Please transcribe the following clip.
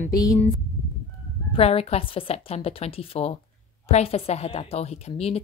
Beans. Prayer request for September 24. Pray for Sehat Atohi community.